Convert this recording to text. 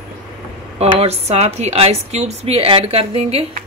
और साथ ही ice cubes भी ऐड कर देंगे।